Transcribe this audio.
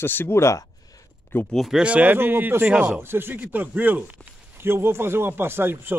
Segurar. Porque o povo percebe e tem razão. Vocês fiquem tranquilos que eu vou fazer uma passagem pro seu.